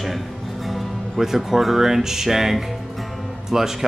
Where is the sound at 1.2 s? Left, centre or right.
Centre.